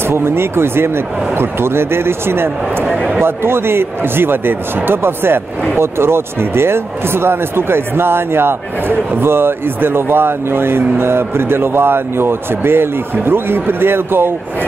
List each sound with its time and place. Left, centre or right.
0.0 s speech: right